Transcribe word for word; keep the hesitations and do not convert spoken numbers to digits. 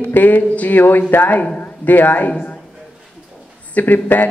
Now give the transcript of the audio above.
P D O I D I, D I. Sipripé.